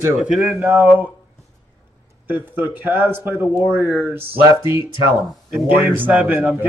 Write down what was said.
Do it. If you didn't know, if the Cavs play the Warriors, Lefty, tell them. In Game 7, I'm